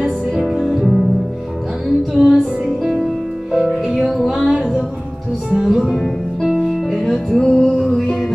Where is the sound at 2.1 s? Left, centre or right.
Centre.